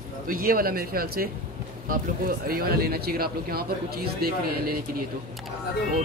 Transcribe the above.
तो ये वाला मेरे ख्याल से आप लोग को ये वाला लेना चाहिए अगर आप लोग यहाँ पर कुछ चीज़ देख रहे हैं लेने के लिए तो। और।